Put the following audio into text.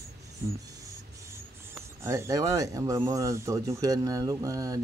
Ừ. Đấy, đây bác ơi, em vừa mua tổ chim khuyên lúc.